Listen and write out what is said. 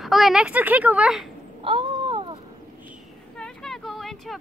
Okay, next is kick over. Oh. So I'm just gonna go into a